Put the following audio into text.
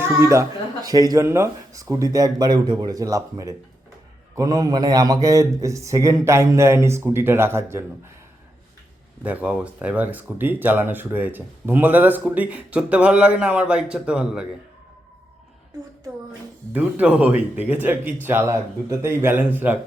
সুবিধা, সেই জন্য স্কুটিতে একবারে উঠে পড়েছে লাফ মেরে। কোনো মানে আমাকে সেকেন্ড টাইম দেয়নি স্কুটিটা রাখার জন্য। দেখো অবস্থা, এবার স্কুটি চালানো শুরু হয়েছে। ভোম্বল দাদা, স্কুটি চড়তে ভালো লাগে না আমার বাইক চড়তে ভালো লাগে? দুটোই। দুটোই। দেখেছো কি চালাক, দুটোতেই ব্যালেন্স রাখ।